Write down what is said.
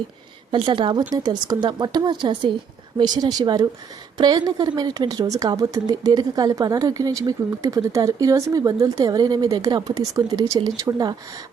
ఫలితాలు రాబోతున్నాయో తెలుసుకుందాం. మొట్టమొదటి రాశి మేషరాశి వారు. ప్రయోజనకరమైనటువంటి రోజు కాబోతుంది. దీర్ఘకాలపు అనారోగ్యం నుంచి మీకు విముక్తి పొందుతారు. ఈ రోజు మీ బంధువులతో ఎవరైనా మీ దగ్గర అప్పు తీసుకుని తిరిగి చెల్లించకుండా